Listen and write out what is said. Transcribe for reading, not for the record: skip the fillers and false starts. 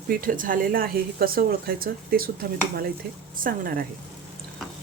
पीठ झालेलं आहे हे कसं ओळखायचं ते सुद्धा मी तुम्हाला इथे सांगणार आहे.